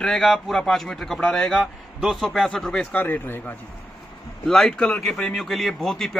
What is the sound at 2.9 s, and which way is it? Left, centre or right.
Speech, left.